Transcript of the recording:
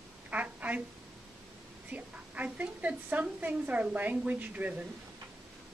I think that some things are language driven.